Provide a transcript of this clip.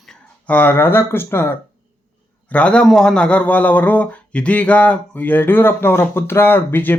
ರಾಧಾಮೋಹನ್ ಅಗರ್ವಾಲ್ ಅವರು ಇದೀಗ ಯಡಿಯೂರಪ್ಪನವರ ಪುತ್ರ ಬಿಜೆಪಿ.